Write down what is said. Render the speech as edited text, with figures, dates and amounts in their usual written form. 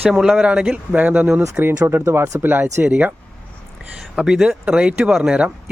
ആവശ്യമുള്ളവരാണെങ്കിൽ വേഗം തന്നെ ഒന്ന് സ്ക്രീൻഷോട്ട് എടുത്ത് വാട്സപ്പിൽ അയച്ചു തരിക. അപ്പോൾ ഇത് റേറ്റ് പറഞ്ഞുതരാം.